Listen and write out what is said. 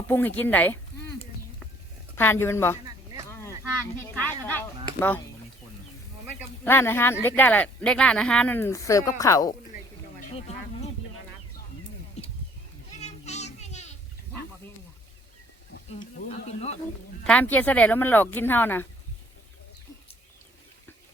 ปรุงให้กินได ผ่านอยู่แมันบ่ ผ่านเห็ดขายก็ได้ บ่ ร้านอาหารเด็กได้ละเด็กร้านอาหารนั่นเสิร์ฟกับเขาว ถามเจสะเดแล้วมันหลอกกินเฮานะ